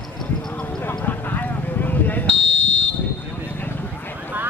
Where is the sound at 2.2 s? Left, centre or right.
Left.